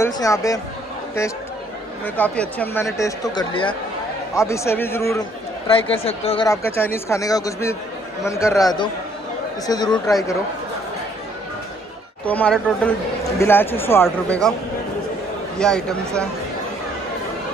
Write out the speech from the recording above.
यहाँ पे टेस्ट में काफ़ी अच्छे, मैंने टेस्ट तो कर लिया है, आप इसे भी ज़रूर ट्राई कर सकते हो। अगर आपका चाइनीज़ खाने का कुछ भी मन कर रहा है तो इसे ज़रूर ट्राई करो। तो हमारा टोटल बिल आया 608 रुपये का। ये आइटम्स हैं।